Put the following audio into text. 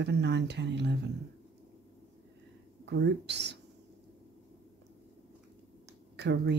7, 9, 10, 11. Groups, career.